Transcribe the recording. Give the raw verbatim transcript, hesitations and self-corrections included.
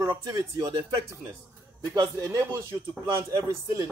Productivity or the effectiveness, because it enables you to plant every cylinder.